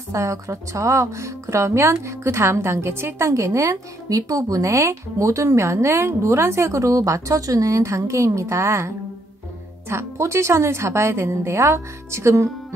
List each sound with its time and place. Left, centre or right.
0.1 s a woman's voice: right
3.3 s a woman's voice: right